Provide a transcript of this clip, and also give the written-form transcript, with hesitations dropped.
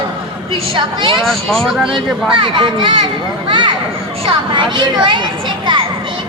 কৃষকের শিশু কিংবা রাজার কুমার, সবারই রয়েছে কাজ। এই।